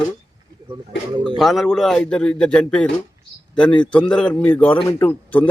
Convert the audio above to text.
ప్రాణాలు కూడా ఇద్దరు చనిపోయారు. దాన్ని తొందరగా మీ గవర్నమెంట్ తొందరగా.